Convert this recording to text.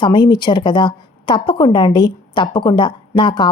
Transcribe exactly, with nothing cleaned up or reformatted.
సమయం ఇచ్చారు కదా. తప్పకుండా అండి, తప్పకుండా. నాకు.